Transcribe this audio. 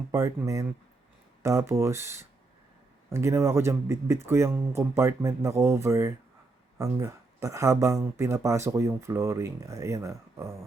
Compartment. Tapos, ang ginawa ko dyan, bit-bit ko yung compartment na cover habang pinapasok ko yung flooring. Ayan ah. Oh.